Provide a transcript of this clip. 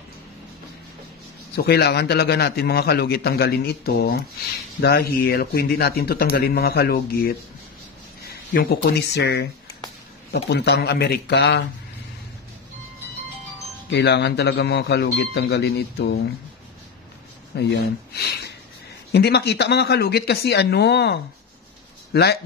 So, kailangan talaga natin, mga kalugit, tanggalin ito. Dahil kung hindi natin ito tanggalin, mga kalugit, yung kuko ni Sir papuntang Amerika. Kailangan talaga, mga kalugit, tanggalin ito. Ayan. Hindi makita, mga kalugit, kasi ano,